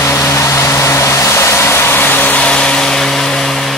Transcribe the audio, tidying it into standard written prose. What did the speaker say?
(no speech)